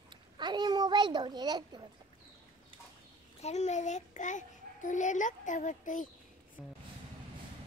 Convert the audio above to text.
আমি মোবাইল ধরে রাখতে পারি। তুলে না, তারপর তুই।